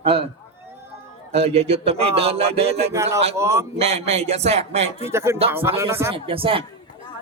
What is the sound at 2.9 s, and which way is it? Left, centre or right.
Speech, centre.